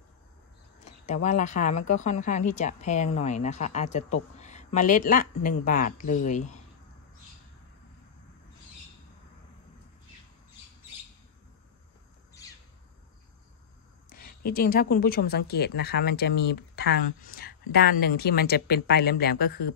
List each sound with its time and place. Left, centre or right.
0.8 s a woman's voice: left
14.0 s a woman's voice: left